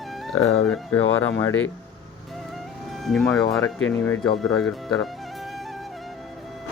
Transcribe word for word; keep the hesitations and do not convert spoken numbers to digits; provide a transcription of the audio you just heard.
ವ್ಯವಹಾರ ಮಾಡಿ. ನಿಮ್ಮ ವ್ಯವಹಾರಕ್ಕೆ ನೀವೇ ಜವಾಬ್ದಾರರಾಗಿರ್ತೀರ.